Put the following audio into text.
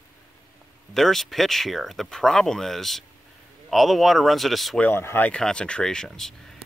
There's pitch here. The problem is all the water runs at a swale in high concentrations.